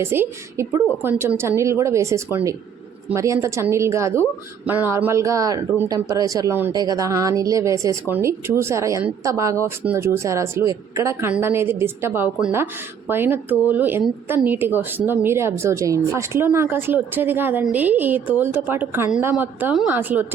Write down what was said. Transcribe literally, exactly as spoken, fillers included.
ఇప్పుడు కొంచెం చన్నీళ్ళు కూడా వేసేసుకోండి. మరి అంత చన్నీళ్ళు కాదు, మనం నార్మల్గా రూమ్ టెంపరేచర్లో ఉంటాయి కదా, ఆ నీళ్ళే వేసేసుకోండి. చూసారా ఎంత బాగా వస్తుందో చూసారా? అసలు ఎక్కడ కండ అనేది డిస్టర్బ్ అవ్వకుండా పైన తోలు ఎంత నీట్గా వస్తుందో మీరే అబ్జర్వ్ చేయండి. ఫస్ట్లో నాకు అసలు వచ్చేది కాదండి, ఈ తోలుతో పాటు కండ మొత్తం అసలు.